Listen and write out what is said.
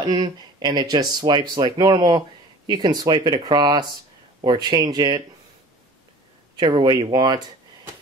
And it just swipes like normal. You can swipe it across or change it, whichever way you want.